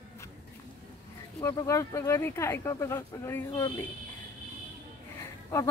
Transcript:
কত কষ্ট করে খাই, কত কষ্ট করে চলি, কত।